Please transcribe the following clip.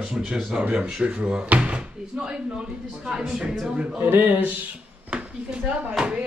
Something chases out of here, I'm straight through that. It's not even on, you just can't even feel it. It is. You can tell by your ear.